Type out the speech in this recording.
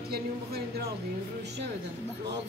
یعنی بخوریم دراز این روش بده.